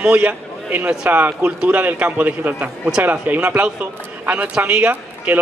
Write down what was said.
Moya en nuestra cultura del campo de Gibraltar. Muchas gracias y un aplauso a nuestra amiga que lo